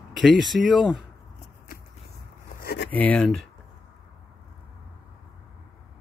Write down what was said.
K-seal and